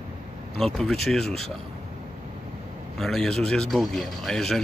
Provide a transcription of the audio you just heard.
No odpowie, czy Jezusa. No ale Jezus jest Bogiem, a jeżeli